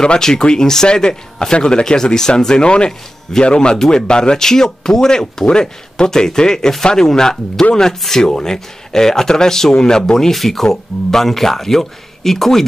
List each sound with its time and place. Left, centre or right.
0.0 s speech: centre